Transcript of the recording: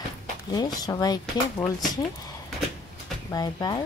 Please সবাইকে বলছি, bye bye.